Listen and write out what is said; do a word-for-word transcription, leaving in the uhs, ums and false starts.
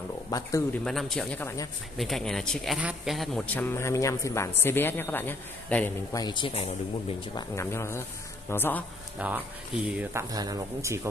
Độ ba mươi tư đến ba mươi lăm triệu nhé các bạn nhé. Bên cạnh này là chiếc ét hát, ét hát một trăm hai mươi lăm phiên bản xê bê ét nhé các bạn nhé. Đây, để mình quay cái chiếc này nó đứng một mình cho các bạn ngắm cho nó nó rõ. Đó, thì tạm thời là nó cũng chỉ có.